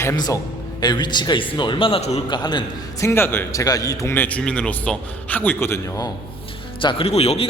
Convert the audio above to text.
감성의 위치가 있으면 얼마나 좋을까 하는 생각을 제가 이 동네 주민으로서 하고 있거든요. 자, 그리고 여기.